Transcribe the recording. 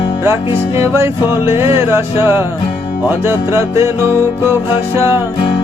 রাখিস নে ভাই ফলের আশা, অযাত্রাতে নৌকো ভাষা।